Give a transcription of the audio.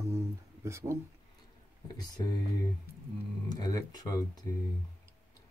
And this one? It's the electrode, the.